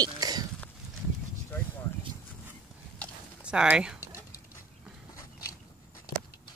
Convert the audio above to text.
Sorry.